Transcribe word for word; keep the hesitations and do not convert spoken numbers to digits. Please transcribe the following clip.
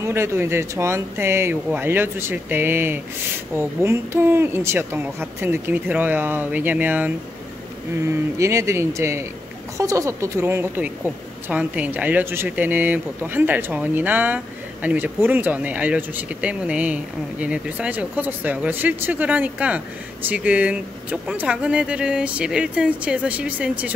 아무래도 이제 저한테 요거 알려주실 때 어, 몸통 인치였던 것 같은 느낌이 들어요. 왜냐면 음, 얘네들이 이제 커져서 또 들어온 것도 있고, 저한테 이제 알려주실 때는 보통 한 달 전이나 아니면 이제 보름 전에 알려주시기 때문에 어, 얘네들이 사이즈가 커졌어요. 그래서 실측을 하니까 지금 조금 작은 애들은 십일 센티미터에서 십이 센티미터.